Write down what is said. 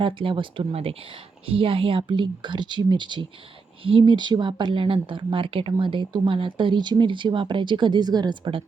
घरातल्या वस्तूंमध्ये. ही आहे आपली घरची मिरची. ही मिरची वापरल्यानंतर मार्केटमध्ये तुम्हाला तरीची मिरची वापरायची कधीच गरज पडत.